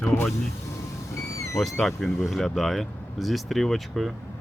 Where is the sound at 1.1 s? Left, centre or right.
Left.